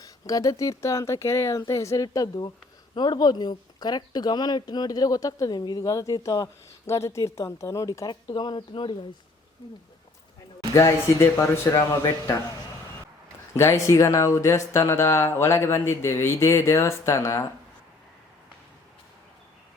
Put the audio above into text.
ಗದತೀರ್ಥ ಅಂತ ಕೆರೆ ಅಂತ ಹೆಸರಿಟ್ಟದ್ದು. ನೋಡ್ಬೋದು ನೀವು, ಕರೆಕ್ಟ್ ಗಮನ ಇಟ್ಟು ನೋಡಿದರೆ ಗೊತ್ತಾಗ್ತದೆ ನಿಮಗೆ ಇದು ಗದತೀರ್ಥ ಗದತೀರ್ಥ ಅಂತ. ನೋಡಿ, ಕರೆಕ್ಟ್ ಗಮನ ಇಟ್ಟು ನೋಡಿ ಗಾಯ್ಸ್. ಗಾಯ್ಸ್, ಇದೇ ಪರಶುರಾಮ ಬೆಟ್ಟ. ಗಾಯ್ಸ್, ಈಗ ನಾವು ದೇವಸ್ಥಾನದ ಒಳಗೆ ಬಂದಿದ್ದೇವೆ. ಇದೇ ದೇವಸ್ಥಾನ.